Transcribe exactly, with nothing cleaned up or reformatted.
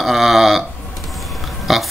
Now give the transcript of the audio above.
A, a